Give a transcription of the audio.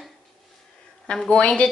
I'm going to